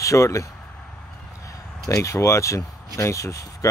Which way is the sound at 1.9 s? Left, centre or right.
Left.